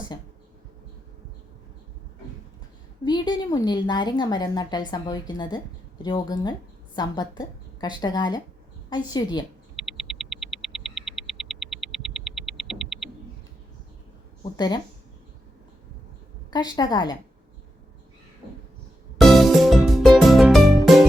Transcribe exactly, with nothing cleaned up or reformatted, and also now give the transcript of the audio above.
വീടിനു മുന്നിൽ നാരങ്ങ മരം നട്ടാൽ സംഭവിക്കുന്നത്? രോഗങ്ങൾ, സമ്പത്ത്, കഷ്ടകാലം, ഐശ്വര്യം. ഉത്തരം കഷ്ടകാലം.